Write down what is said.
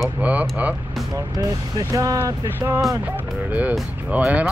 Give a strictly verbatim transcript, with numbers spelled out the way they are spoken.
Up, up, up. Come on, fish, fish on, fish on. There it is. Oh, and